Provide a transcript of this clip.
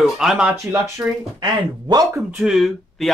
I'm Archie Luxury, and welcome to the